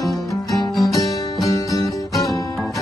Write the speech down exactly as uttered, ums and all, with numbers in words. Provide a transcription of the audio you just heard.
(no speech)